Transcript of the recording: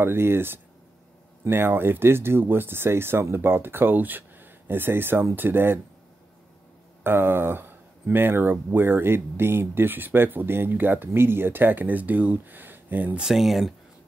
It is now, if this dude was to say something about the coach and say something to that manner of where it deemed disrespectful, then you got the media attacking this dude and saying,